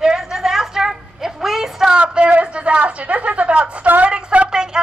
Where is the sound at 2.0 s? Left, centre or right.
Right.